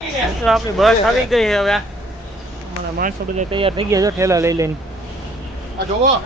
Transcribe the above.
મિત્રો, આપણી બસ આવી ગઈ છે. હવે અમારા માણસો બધા તૈયાર થઈ ગયા છે ઠેલા લઈ લઈને. આ જોવો.